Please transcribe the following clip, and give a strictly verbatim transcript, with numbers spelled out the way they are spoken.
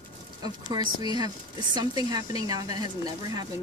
Of course, we have something happening now that has never happened.